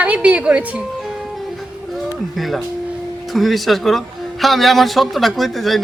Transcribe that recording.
আমি বিয়ে করেছি। নীলা, তুমি বিশ্বাস করো আমি আমার সত্যটা কইতে চাই না।